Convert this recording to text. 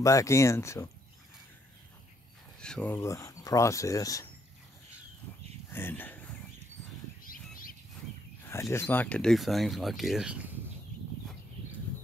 Back in, so sort of a process, and I just like to do things like this.